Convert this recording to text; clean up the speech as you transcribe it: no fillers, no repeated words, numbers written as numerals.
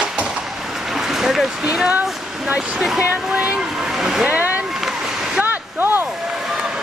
There goes Dino. Nice stick handling. And shot, goal.